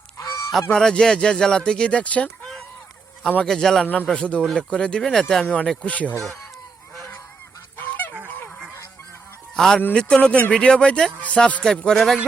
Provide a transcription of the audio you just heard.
আপনারা যে যে জেলা থেকেই দেখছেন আমাকে জেলার নামটা শুধু উল্লেখ করে দিবেন, এতে আমি অনেক খুশি হব। আর নিত্য নতুন ভিডিও পাইতে সাবস্ক্রাইব করে রাখবেন।